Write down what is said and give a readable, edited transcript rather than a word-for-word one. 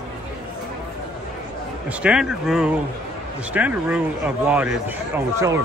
The standard rule of wattage on solar